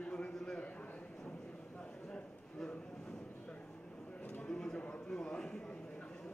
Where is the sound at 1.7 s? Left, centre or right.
Centre.